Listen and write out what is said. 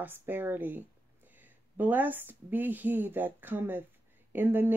Prosperity. Blessed be he that cometh in the